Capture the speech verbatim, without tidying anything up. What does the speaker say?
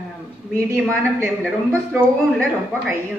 மீடியமான ஃப்ளேமில், ரொம்ப ஸ்லோவும் இல்லை ரொம்ப ஹையும்.